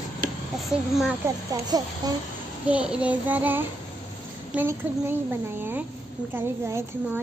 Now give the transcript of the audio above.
ऐसे घुमा कर कर सकते हैं। ये इरेजर है, मैंने खुद नहीं बनाया है, हम कल गए थे मॉल।